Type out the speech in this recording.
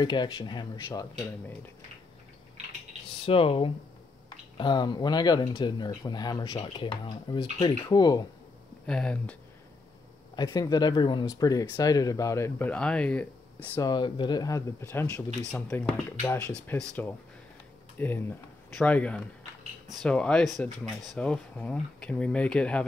Break action Hammershot that I made. So, when I got into Nerf, when the Hammershot came out, it was pretty cool, and I think that everyone was pretty excited about it, but I saw that it had the potential to be something like Vash's pistol in Trigun. So I said to myself, well, can we make it have